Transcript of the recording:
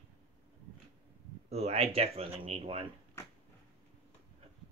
Ooh, I definitely need one.